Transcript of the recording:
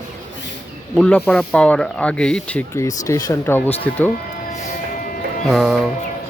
উল্লাপাড়া পাওয়ার আগেই ঠিক এই স্টেশনটা অবস্থিত।